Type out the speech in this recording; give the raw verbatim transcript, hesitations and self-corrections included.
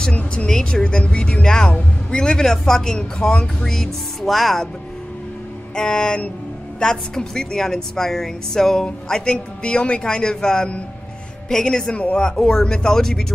To nature than we do now. We live in a fucking concrete slab, and that's completely uninspiring. So I think the only kind of um, paganism or, or mythology we